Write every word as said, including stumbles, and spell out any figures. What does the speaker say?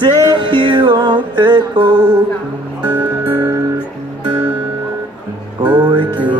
Say you won't let go. Oh, wake you.